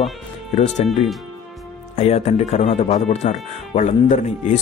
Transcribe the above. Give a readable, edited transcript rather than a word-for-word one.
ఈరోజు తండ్రి అయ్యా తండ్రి కరోనాతో బాధపడుతున్నారు, వాళ్ళందరినీ.